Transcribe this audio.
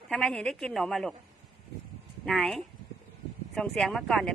ทำไมถึงได้กินหนมมาลูก ไหน ส่งเสียงมาก่อนเดี๋ยว